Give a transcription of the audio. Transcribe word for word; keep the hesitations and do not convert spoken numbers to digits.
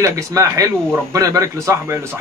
جسمها حلو وربنا يبارك لصاحب لصاحب.